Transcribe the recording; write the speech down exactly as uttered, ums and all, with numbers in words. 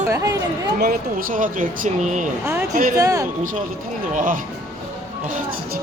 하이랜드요? 그만에 또 오셔가지고 액친이 아, 진짜? 하이랜드 오셔가지고 탔는데 와, 아 진짜.